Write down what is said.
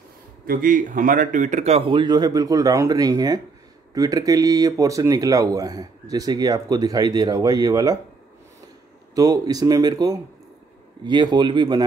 क्योंकि हमारा ट्विटर का होल जो है बिल्कुल राउंड नहीं है, ट्विटर के लिए ये पोर्शन निकला हुआ है, जैसे कि आपको दिखाई दे रहा होगा ये वाला। तो इसमें मेरे को ये होल भी बना।